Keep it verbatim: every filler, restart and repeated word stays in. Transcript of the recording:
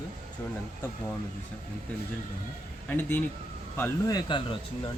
చూడండి ఎంత బాగుందో చూసారు, ఎంత ఎలిగెంట్గా ఉందో. అండ్ దీని పళ్ళు ఏ కలర్ వచ్చిందంటే.